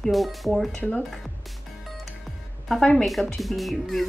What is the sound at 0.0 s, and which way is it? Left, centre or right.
Music, centre.